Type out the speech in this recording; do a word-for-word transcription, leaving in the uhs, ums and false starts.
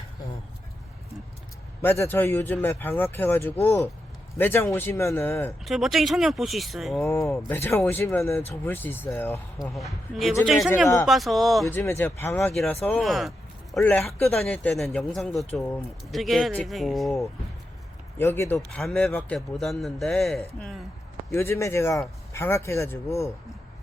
어. 맞아, 저 요즘에 방학해가지고 매장 오시면은 저희 멋쟁이 청년 볼 수 있어요. 어 매장 오시면은 저 볼 수 있어요. 이제 멋쟁이 청년 못 봐서 요즘에 제가 방학이라서 응. 원래 학교 다닐 때는 영상도 좀 늦게 되게 찍고 여기도 밤에밖에 못 왔는데 음. 요즘에 제가 방학해가지고.